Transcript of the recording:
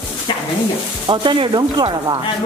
价钱一样。哦，咱这论个了吧？哎。